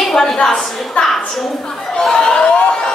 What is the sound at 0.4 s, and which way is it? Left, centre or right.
Speech, left.